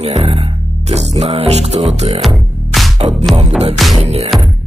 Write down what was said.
Ты знаешь, кто ты. Одно мгновение.